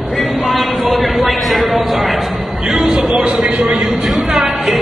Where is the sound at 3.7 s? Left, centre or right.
Centre.